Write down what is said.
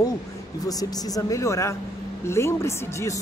E você precisa melhorar. Lembre-se disso.